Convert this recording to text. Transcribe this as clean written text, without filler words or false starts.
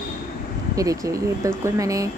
ये देखिए, ये बिल्कुल मैंने।